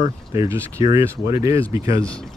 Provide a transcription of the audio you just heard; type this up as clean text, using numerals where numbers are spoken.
They're just curious what it is because